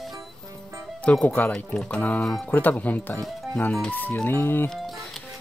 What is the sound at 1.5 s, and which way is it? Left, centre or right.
Speech, centre.